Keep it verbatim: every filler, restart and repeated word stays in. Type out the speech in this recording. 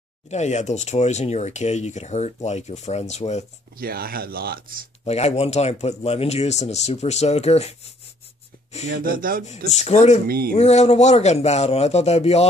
You know, you had those toys when you were a kid you could hurt, like, your friends with. Yeah, I had lots. Like, I one time put lemon juice in a super soaker. Yeah, that, that, that's, that's Squirted. We mean. were having a water gun battle. I thought that'd be awesome.